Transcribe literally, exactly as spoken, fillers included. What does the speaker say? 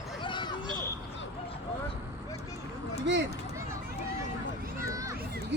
규빈!